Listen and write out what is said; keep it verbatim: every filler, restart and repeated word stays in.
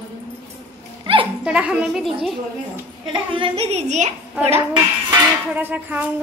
थोड़ा हमें भी दीजिए। थोड़ा हमें भी दीजिए। और अब मैं थोड़ा सा खाऊंगा।